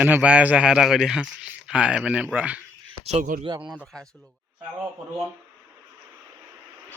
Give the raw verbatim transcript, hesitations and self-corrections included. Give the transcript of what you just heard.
এনে বাই আছে, হাই এটা কৈ দিয়া, হাই। মানে পূৰা। চ' ঘৰত গৈ আপোনালোকক দেখাই আছোঁ। চাই লওক ফটোখন।